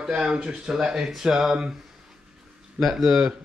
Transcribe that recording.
Down just to let it let the